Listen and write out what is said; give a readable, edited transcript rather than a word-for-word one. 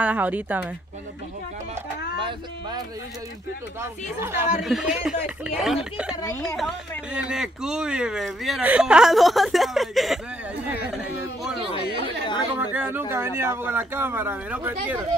Ahorita, me. Cuando pasó cama, va a reírse de un chito, estaba. Sí, se estaba riendo, es cierto. Sí se reía, hombre. El Scooby, me viera cómo. ¿A dónde? Allí en el polvo. No como que nunca venía con la cámara, no quiero.